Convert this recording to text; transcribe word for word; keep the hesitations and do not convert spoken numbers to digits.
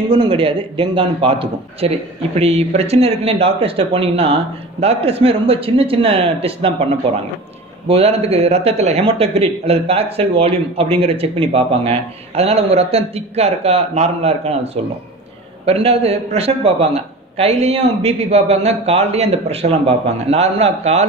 டெங்குன்னு கிடையாது, டெங்கான்னு பார்த்துக்கும். சரி, இப்படி பிரச்சனை இருக்குன்னு டாக்டர்ஸ்கிட்ட போனீங்கன்னா டாக்டர்ஸுமே ரொம்ப சின்ன சின்ன டெஸ்ட் தான் பண்ண போகிறாங்க. இப்போ உதாரணத்துக்கு ரத்தத்தில் ஹெமட்டோக்ரிட் அல்லது பேக் செல் வால்யூம் அப்படிங்கிற செக் பண்ணி பார்ப்பாங்க. அதனால் உங்கள் ரத்தம் திக்காக இருக்கா நார்மலாக இருக்கான்னு அது சொல்லும். இப்போ ரெண்டாவது ப்ரெஷர் பார்ப்பாங்க. கையிலையும் பிபி பார்ப்பாங்க, கால்லையும் அந்த ப்ரெஷர்லாம் பார்ப்பாங்க. நார்மலாக கால்.